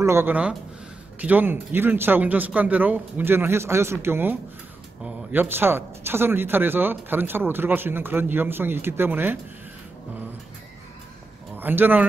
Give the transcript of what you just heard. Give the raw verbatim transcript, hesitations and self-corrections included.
흘러가거나 기존 이륜차 운전 습관대로 운전을 하였을 경우 어, 옆차 차선을 이탈해서 다른 차로로 들어갈 수 있는 그런 위험성이 있기 때문에 어, 어, 안전을.